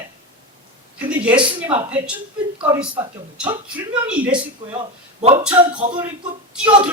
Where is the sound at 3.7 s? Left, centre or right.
Centre.